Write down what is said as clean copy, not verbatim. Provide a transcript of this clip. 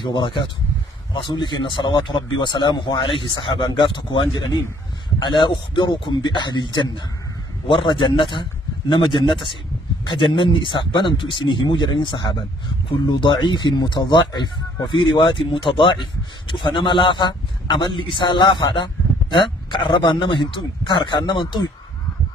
وبركاته. رسول كنا صلوات ربي وسلامه عليه صحابان قافتك وان جلانين: ألا أخبركم بأهل الجنة؟ ور جنة نما جنة سين كجنن إساف بنمت إسنه مجرنين صحابان: كل ضعيف متضعف، وفي رواية متضاعف. شوف نما لافا أمل إسا لافا دا كأربان نما هنتون كهركان نما هنتون.